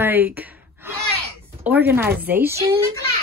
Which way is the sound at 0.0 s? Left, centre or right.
Centre.